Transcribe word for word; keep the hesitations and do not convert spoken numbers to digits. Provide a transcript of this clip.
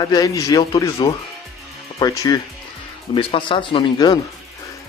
A L G autorizou, a partir do mês passado, se não me engano,